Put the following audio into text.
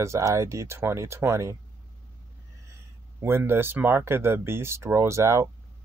As ID 2020. When this mark of the beast rolls out,